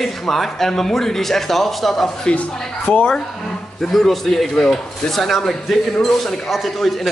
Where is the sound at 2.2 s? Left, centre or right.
Centre.